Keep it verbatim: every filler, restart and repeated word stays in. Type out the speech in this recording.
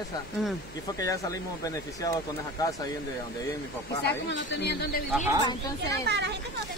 Esa. Uh-huh. Y fue que ya salimos beneficiados con esa casa ahí donde, donde viven mis papás. ahí. Quizás Como no tenían dónde vivir, Ajá. Entonces...